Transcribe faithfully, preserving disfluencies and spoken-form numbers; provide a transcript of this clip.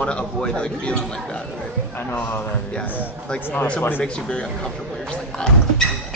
Want to avoid like feeling like that, right? I know how that is. Yeah, yeah. Like when somebody makes you very uncomfortable, you're just like, ah.